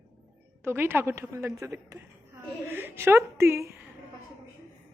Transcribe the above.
তোকেই ঠাকুর ঠাকুর লাগছে দেখতে, সত্যি।